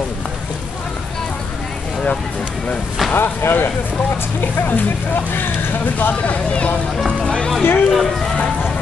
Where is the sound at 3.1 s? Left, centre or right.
Left.